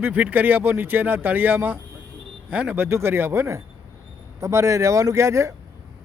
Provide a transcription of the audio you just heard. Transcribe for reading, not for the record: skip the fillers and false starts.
બી fit કરી આપો નીચેના તળિયામાં, હે ને? બધું કરી આપો ને. તમારે રહેવાનું ક્યાં છે?